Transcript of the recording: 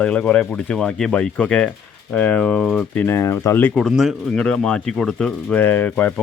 ആളുകളെ കുറേ പിടിച്ച് ബാക്കി ബൈക്കൊക്കെ പിന്നെ തള്ളിക്കൊടുന്ന് ഇങ്ങോട്ട് മാറ്റി കൊടുത്ത് കുഴപ്പം.